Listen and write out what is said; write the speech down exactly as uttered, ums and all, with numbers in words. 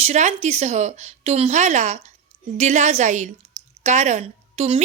विश्रांतीसह तुम्हाला दिला जाईल, कारण तुम्ही.